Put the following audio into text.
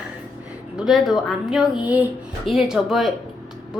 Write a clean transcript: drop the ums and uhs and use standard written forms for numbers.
물에도 압력이 이를 접어.